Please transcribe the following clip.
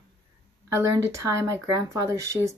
I learned to tie my grandfather's shoes.